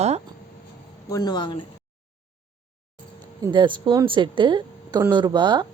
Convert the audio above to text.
ஒன்று வாங்கினேன். இந்த ஸ்பூன் செட்டு 90 ரூபா.